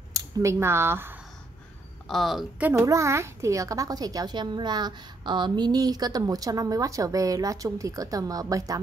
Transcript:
Mình mà kết nối loa ấy, thì các bác có thể kéo cho em loa mini cỡ tầm 150W trở về, loa chung thì cỡ tầm 7-8.